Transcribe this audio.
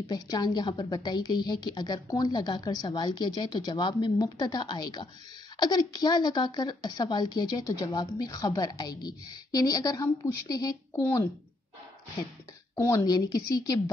पहचान यहाँ पर बताई गई है कि अगर कौन लगाकर सवाल किया जाए तो जवाब में मुब्तदा आएगा, अगर क्या लगाकर सवाल किया जाए तो जवाब में खबर आएगी। यानी अगर हम पूछते हैं कौन है, कौन यानी किसी के।